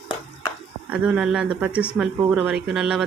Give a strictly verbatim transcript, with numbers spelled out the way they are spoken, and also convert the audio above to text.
அதுவும் நல்லா அந்த பச்சை ஸ்மெல் போகிற வரைக்கும் நல்லா.